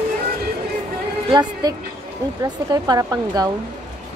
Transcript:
Plastic. May plastic kayo para pang gown.